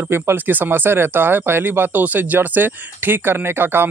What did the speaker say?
Pimples की समस्या रहता है, पहली बात तो उसे जड़ से ठीक करने का काम।